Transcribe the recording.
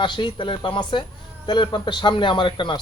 পাশেই তেলের পাম্প আছে, তেলের পাম্পের সামনে আমার একটা।